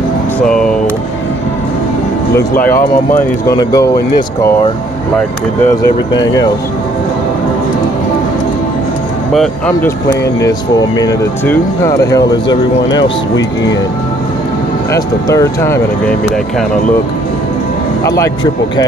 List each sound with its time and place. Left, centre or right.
0.4 s a sound: centre
2.3 s speech: centre
2.7 s speech: left
3.2 s speech: centre
5.7 s speech: centre
9.3 s speech: centre
14.9 s speech: centre
18.0 s speech: centre